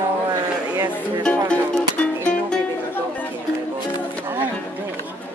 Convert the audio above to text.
Yes, former. In Norway.